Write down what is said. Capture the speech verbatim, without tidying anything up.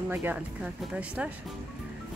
Geldik arkadaşlar.